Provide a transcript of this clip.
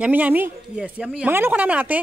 Yummy, yummy? Yes, yummy, yummy. Mga ano ka naman, ate?